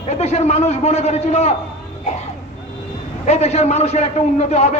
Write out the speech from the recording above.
এদেশের মানুষ মনে করেছিল এদেশের মানুষের একটা উন্নতি হবে।